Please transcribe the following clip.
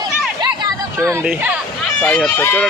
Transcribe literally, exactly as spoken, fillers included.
చూడండి సాయి హర్ష చూడండి.